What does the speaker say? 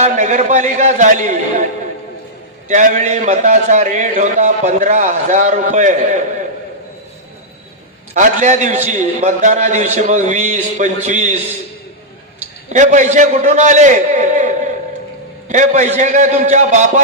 नगरपालिका झाली त्यावेळी मताचा रेट होता 15,000 रुपये. आदल्या दिवशी, मतदाना दिवशी मग 20, 25. हे पैसे कुठून आले? हे पैसे काय तुमच्या बापा?